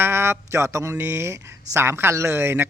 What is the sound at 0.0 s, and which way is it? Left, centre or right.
Speech, right.